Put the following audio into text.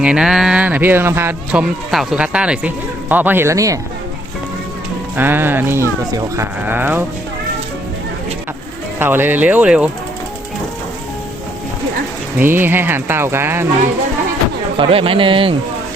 ไงนะไหนพี่เอิงลองพาชมเต่าสุคาต้าหน่อยสิอ๋อพอเห็นแล้วนี่ นี่ตัวสีขาวๆเต่าเลยเร็วเร็ว นี่ให้อาหารเต่ากัน ขอด้วยไม้หนึ่ง